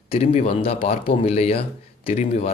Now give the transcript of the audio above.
திரும்பி வந்தா பார்ப்போம் இல்லையா? திரும்பி.